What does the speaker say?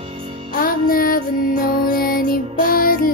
I've never known anybody.